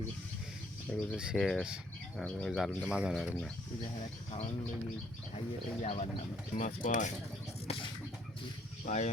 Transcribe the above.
এগুলো তো শেষ। আমি ওই জালটা মাছ মারা না। মাছ পায়। পায়।